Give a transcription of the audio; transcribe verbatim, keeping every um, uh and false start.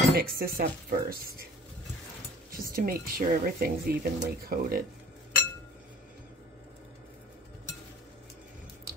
Mix this up first, just to make sure everything's evenly coated.